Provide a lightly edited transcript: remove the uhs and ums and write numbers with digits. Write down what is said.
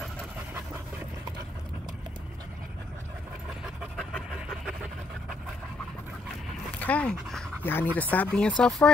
Okay, y'all need to stop being so fresh.